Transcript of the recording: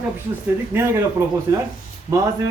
Yapıştırıcısı dedik. Neye göre profesyonel? Malzeme.